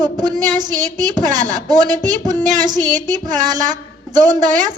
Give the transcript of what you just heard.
पुण्याशी येती फळाला, कोणती पुण्याशी येती फळाला, जोंधळ्या.